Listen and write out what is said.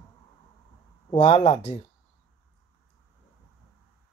Wahala dey.